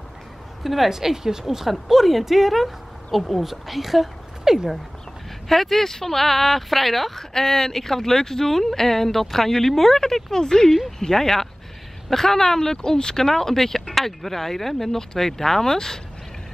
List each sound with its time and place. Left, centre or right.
0.8 s speech: centre
1.7 s speech: centre
4.5 s speech: centre
5.5 s speech: centre
9.9 s speech: centre
11.1 s speech: centre